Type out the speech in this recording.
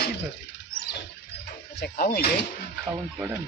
પછી ખાવું જોઈએ. ખાવું જ પડે ને.